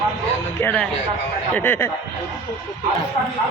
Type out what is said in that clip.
কেডা?